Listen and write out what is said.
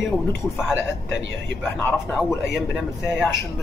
وندخل في حلقات تانية. يبقى إحنا عرفنا أول أيام بنعمل فيها إيه عشان.